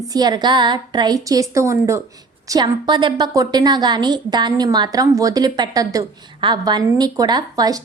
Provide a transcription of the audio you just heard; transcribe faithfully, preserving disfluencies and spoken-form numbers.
సిన్సియర్గా ట్రై చేస్తూ ఉండు. చెంపదెబ్బ కొట్టినా కానీ దాన్ని మాత్రం వదిలిపెట్టద్దు. అవన్నీ కూడా ఫస్ట్.